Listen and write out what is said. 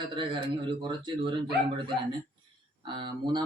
യാത്രയൊക്കെ ഇറങ്ങി ഒരു കുറച്ച് ദൂരം ചെല്ലുമ്പോഴത്തേന് തന്നെ മൂന്നാം.